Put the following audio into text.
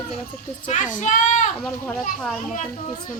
কাছে কিচ্ছু খাইনি, আমার ঘরে খাওয়ার মতন কিছু।